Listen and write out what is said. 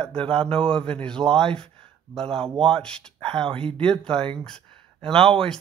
That I know of in his life, but I watched how he did things, and I always